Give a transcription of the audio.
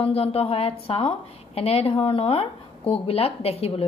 যন্ত্ৰৰ সহায়ত চাওঁ, এনেধৰণৰ কোষবিলাক দেখিবলৈ।